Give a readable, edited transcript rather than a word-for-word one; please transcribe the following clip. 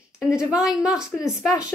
And the Divine Masculine especially.